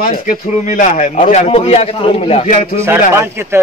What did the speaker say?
के थ्रू मिला है, और मुखिया के थ्रू मिला, मुखिया के थ्रू मिला है। सरपंच के।